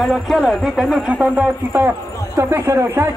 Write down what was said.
Los tshiab lawm, nej cov nyuj tsis tau nrau tsis tau tso peb sawv daws saib.